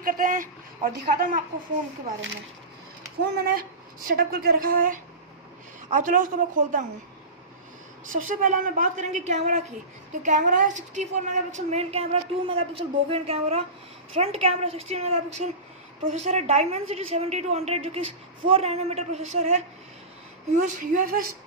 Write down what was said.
करते हैं और दिखाता हूँ मैं आपको फ़ोन के बारे में। फ़ोन मैंने सेटअप करके रखा है, आप चलो उसको मैं खोलता हूँ। सबसे पहले हमें बात करेंगे कैमरा की। तो कैमरा है 64 megapixel main camera, 2 megapixel bokeh camera, front camera 16 megapixel, processor है डायमेंसिटी 7200 जो कि 4 नैनोमीटर प्रोसेसर है, UFS।